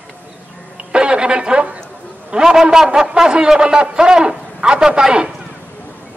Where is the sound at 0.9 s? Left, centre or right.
Centre.